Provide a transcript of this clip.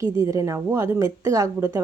ಇದ್ದಿದ್ರೆ ನಾವು ಅದು ಮೆತ್ತಗಾಗ್ಬಿಡುತ್ತೆ.